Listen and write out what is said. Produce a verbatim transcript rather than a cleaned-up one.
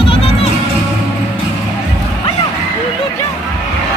Ano? Ulo dyan.